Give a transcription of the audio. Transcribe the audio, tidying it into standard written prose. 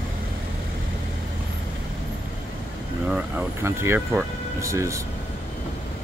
We are at Alicante Airport. This is